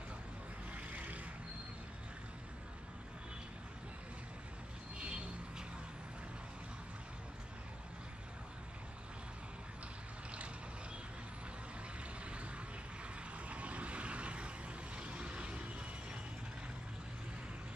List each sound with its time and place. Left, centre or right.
0.7 s vehicle: right
4.9 s vehicle: right
12.3 s vehicle: right